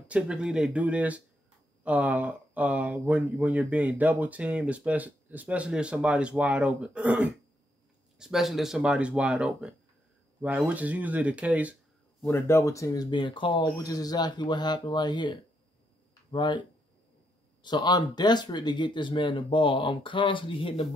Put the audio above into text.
Typically, they do this when you're being double teamed, especially if somebody's wide open. Especially if somebody's wide open, right? Which is usually the case when a double team is being called, which is exactly what happened right here, right? So I'm desperate to get this man the ball. I'm constantly hitting the